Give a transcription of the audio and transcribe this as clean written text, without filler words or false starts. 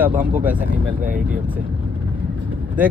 अब हमको पैसे नहीं मिल रहे हैं ATM से।